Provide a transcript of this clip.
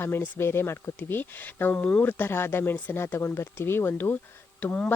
ಮೆಣಸು ಬೇರೆ ಮಾಡ್ಕೋತೀವಿ. ನಾವು ಮೂರು ತರಹದ ಮೆಣಸನ್ನು ತಗೊಂಡು ಬರ್ತೀವಿ. ಒಂದು ತುಂಬ.